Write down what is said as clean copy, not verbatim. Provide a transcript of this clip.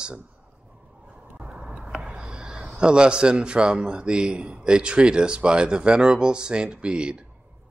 A lesson from a treatise by the Venerable Saint Bede.